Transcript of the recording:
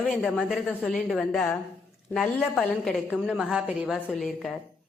இந்த மந்திரத்தை சொல்லிட்டு வந்தா நல்ல பலன் கிடைக்கும்னு மகா பெரியவா சொல்லியிருக்கார்.